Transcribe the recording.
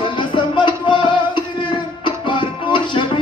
ለሰንበት ዋሲኒ ባርቁ።